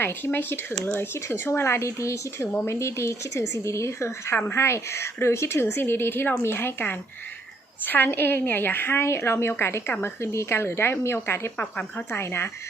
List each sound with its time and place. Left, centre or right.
0.0 s a woman's voice: left